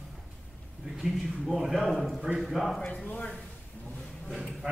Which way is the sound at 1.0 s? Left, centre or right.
Centre.